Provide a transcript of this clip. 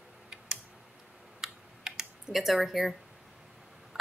It gets over here.